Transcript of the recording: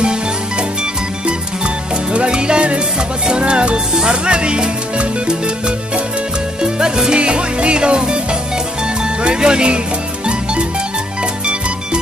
Los gavilanes apasionados. Marlene, Percy, Nino, Johnny.